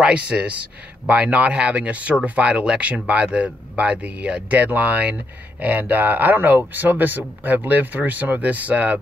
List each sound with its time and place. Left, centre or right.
0.0 s speech: centre